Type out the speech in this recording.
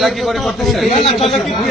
চালাকি করে করতেছেন?